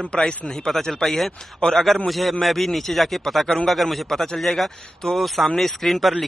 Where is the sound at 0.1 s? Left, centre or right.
Centre.